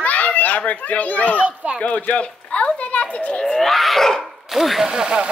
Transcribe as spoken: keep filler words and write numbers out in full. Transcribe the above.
Maverick, jump, go. Go, jump. Oh, then that's a chase.